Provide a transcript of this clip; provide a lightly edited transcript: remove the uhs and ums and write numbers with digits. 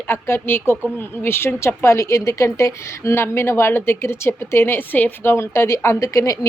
అక్క, నీకు ఒక విషయం చెప్పాలి, ఎందుకంటే నమ్మిన వాళ్ళ దగ్గర చెప్తేనే సేఫ్గా ఉంటుంది. అందుకనే.